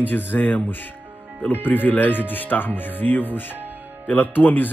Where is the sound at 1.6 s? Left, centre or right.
Left.